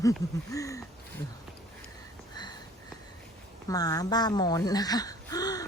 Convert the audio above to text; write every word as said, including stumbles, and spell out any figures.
หมาบ้าหมอนนะคะ